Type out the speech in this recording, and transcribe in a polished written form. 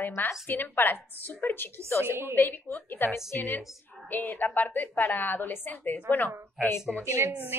Además, tienen para súper chiquitos, es un baby club y también tienen la parte para adolescentes. Bueno, como tienen.